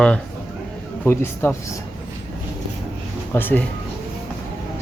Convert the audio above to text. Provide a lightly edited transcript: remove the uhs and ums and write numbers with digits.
Food stuffs. Kasi.